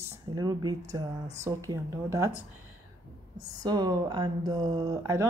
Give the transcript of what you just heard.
A little bit soggy and all that. So, and I don't.